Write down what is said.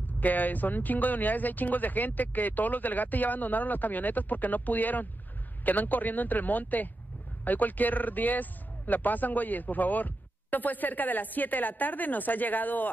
Que son un chingo de unidades, hay chingos de gente, que todos los del Gate ya abandonaron las camionetas porque no pudieron, que andan corriendo entre el monte. Hay cualquier 10, la pasan, güeyes, por favor. Esto fue cerca de las 7 de la tarde, nos ha llegado.